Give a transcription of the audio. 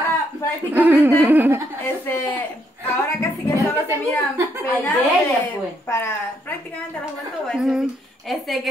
Prácticamente, ahora casi que solo se miran peinados pues. Para prácticamente la juventud, que.